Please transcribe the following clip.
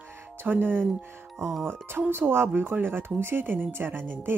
저는 청소와 물걸레가 동시에 되는지 알았는데.